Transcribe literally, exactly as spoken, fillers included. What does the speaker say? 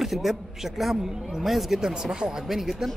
الباب شكلها مميز جدا الصراحة وعجباني جدا.